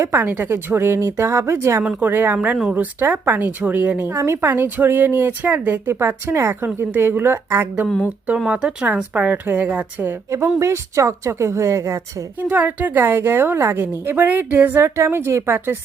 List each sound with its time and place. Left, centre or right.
0.0 s a woman's voice: right
8.4 s a woman's voice: centre
10.6 s a woman's voice: right
12.4 s speech: right